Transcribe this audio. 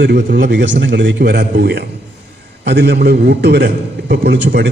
രൂപത്തിലുള്ള വികസനങ്ങളിലേക്ക് വരാൻ പോവുകയാണ്. അതിൽ നമ്മൾ ഊട്ടുവര ഇപ്പോൾ പൊളിച്ചു പണി.